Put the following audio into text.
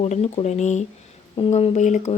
உடனுக்குடனே உங்கள் மொபைலுக்கு.